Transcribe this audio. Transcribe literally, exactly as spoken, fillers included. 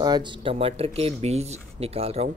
आज टमाटर के बीज निकाल रहा हूँ।